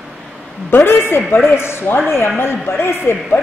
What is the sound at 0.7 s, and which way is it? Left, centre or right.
A woman's voice, left.